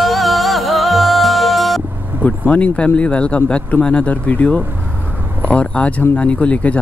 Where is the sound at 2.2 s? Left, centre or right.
Left.